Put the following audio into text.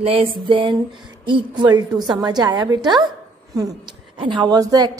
Less than, equal to. समझ आया बेटा? And how was the activity?